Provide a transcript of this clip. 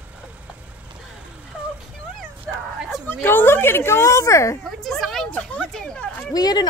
How cute is that? That's Go look at it. Go over. Who designed it? Who did it? We had an